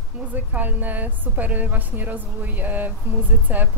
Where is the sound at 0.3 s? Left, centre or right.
Right.